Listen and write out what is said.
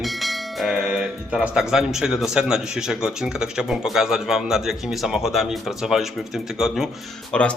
I teraz tak, zanim przejdę do sedna dzisiejszego odcinka, to chciałbym pokazać Wam, nad jakimi samochodami pracowaliśmy w tym tygodniu oraz